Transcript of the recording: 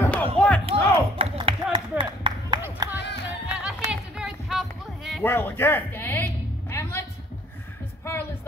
What? No! Judgment! A hit, a very palpable hit. Well, again. Stay, Hamlet. This pearl is